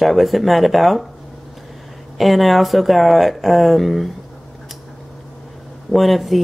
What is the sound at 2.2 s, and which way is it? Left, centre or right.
Speech, centre.